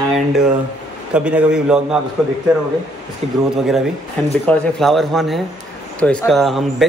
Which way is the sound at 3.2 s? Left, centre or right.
Right.